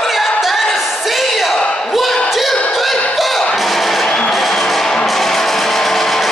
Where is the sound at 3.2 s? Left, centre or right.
Centre.